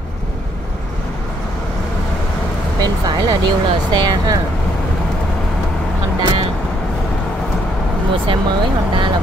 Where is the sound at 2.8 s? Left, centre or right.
Right.